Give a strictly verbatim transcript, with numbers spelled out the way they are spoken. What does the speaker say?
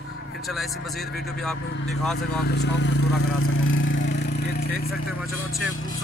इंशाल्लाह ऐसी मज़ीद वीडियो भी आपको दिखा सकूँ, आपको शौक को पूरा करा सकूँ। ये देख सकते हैं माशाल्लाह अच्छे खूबसूरत।